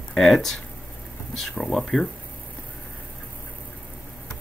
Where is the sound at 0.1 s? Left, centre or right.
Centre.